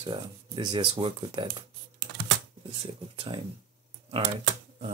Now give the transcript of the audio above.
let's just work with that for the sake of time. All right.